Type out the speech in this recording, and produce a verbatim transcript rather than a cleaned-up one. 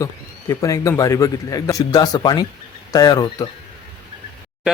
ते पण एकदम भारी बघितलं. एकदम शुद्ध असं पाणी तयार होतं.